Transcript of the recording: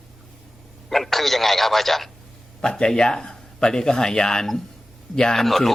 มันคือยังไงครับอาจารย์ ปัจจยะปริคหายาน ญาณคือ